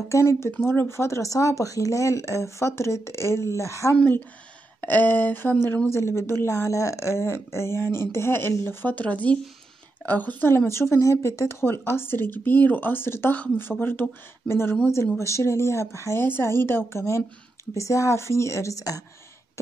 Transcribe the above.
كانت بتمر بفترة صعبة خلال فترة الحمل، فمن الرموز اللي بتدل على يعني انتهاء الفترة دي، خصوصا لما تشوف ان هي بتدخل قصر كبير وقصر ضخم، فبرضه من الرموز المبشرة ليها بحياة سعيدة وكمان بسعة في رزقها.